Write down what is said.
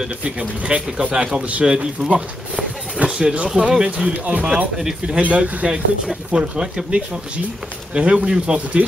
Dat vind ik helemaal niet gek. Ik had het eigenlijk anders niet verwacht. Dus complimenten jullie allemaal. En ik vind het heel leuk dat jij een kunstwerkje voor hebt gemaakt. Ik heb niks van gezien. Ik ben heel benieuwd wat het is.